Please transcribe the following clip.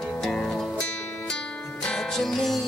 Imagine me.